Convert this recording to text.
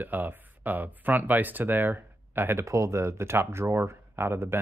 A front vise to there. I had to pull the top drawer out of the bench.